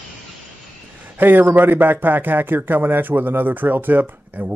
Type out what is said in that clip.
Hey everybody, Backpack Hack here coming at you with another trail tip, and we're